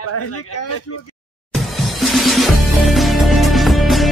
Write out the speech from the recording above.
पहले कैच हो।